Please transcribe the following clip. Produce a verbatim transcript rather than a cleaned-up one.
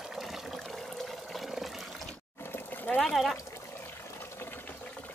Rồi đó, rồi đó.